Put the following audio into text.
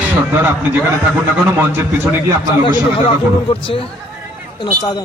সর্দার, আপনি যেখানে থাকুন না কেন মঞ্চের পিছনে গিয়ে আপনার লোকের সঙ্গে দেখা করুন। করছে না চাঁদা।